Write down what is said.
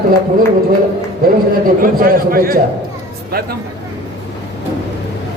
तुला पुढील उज्ज्वल भविष्यासाठी खूप साऱ्या शुभेच्छा.